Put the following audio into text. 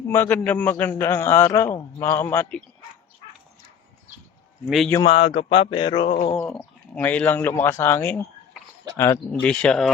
Magandang magandang araw, mga kamatik. Medyo maaga pa pero ngayon lang lumakas hangin at hindi siya.